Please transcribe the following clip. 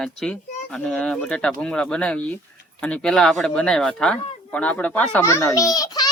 છીએ અને બટેટા ભૂંગળા બનાવીએ. અને પેલા આપણે બનાવ્યા હતા, પણ આપણે પાછા બનાવીએ.